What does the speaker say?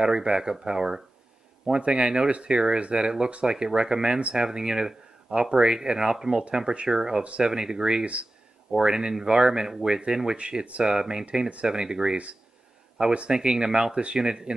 Battery backup power. One thing I noticed here is that it looks like it recommends having the unit operate at an optimal temperature of 70 degrees or in an environment within which it's maintained at 70 degrees. I was thinking to mount this unit in